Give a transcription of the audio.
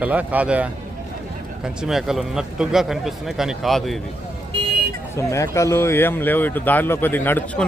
కాదా, కంచి మేకలు ఉన్నట్టుగా కనిపిస్తున్నాయి కానీ కాదు ఇది. సో మేకలు ఏం లేవు. ఇటు దారిలో కొద్దిగా నడుచుకుని.